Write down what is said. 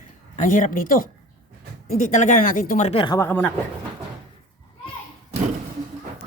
Ang hirap dito. Hindi talaga natin ito ma-repair. Hawakan mo na.